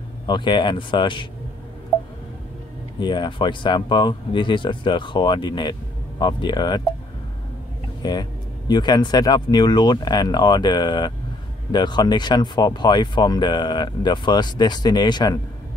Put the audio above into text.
Okay, and search. Yeah, for example, this is the coordinate of the Earth. Okay, you can set up new route and all the connection for point from the first destination.